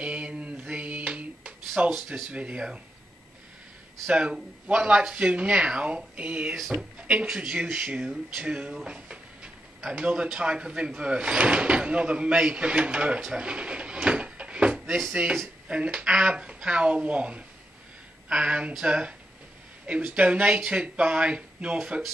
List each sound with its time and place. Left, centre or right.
0.0 s music: centre
1.8 s speech: right
4.1 s speech: centre
6.5 s speech: centre
7.0 s a sound: centre
7.7 s speech: right
8.0 s a man's voice: centre
14.0 s a sound: centre
15.2 s a man's voice: centre